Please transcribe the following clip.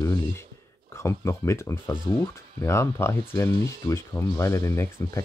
Persönlich kommt noch mit und versucht. Ja, ein paar Hits werden nicht durchkommen, weil er den nächsten Pack.